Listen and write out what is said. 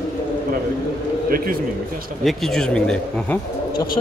Пробег 200 000 экен. 200 000 дейт. Жакшы.